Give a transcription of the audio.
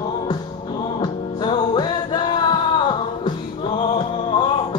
So we're down we go.